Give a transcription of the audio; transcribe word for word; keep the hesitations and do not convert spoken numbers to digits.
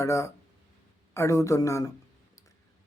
అడుగుతున్నాను.